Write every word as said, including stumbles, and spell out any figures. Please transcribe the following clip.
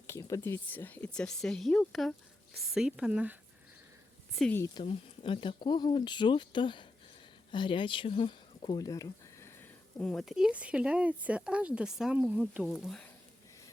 Подивіться, і ця вся гілка всипана цвітом отакого от жовто-гарячого кольору. От, і схиляється аж до самого долу.